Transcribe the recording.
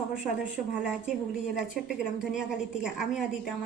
সকল সদস্য ভালো আছে। হুগলি জেলার ছোট্ট গ্রাম ধনিয়াখালী থেকে আমি অদিতি। আমার।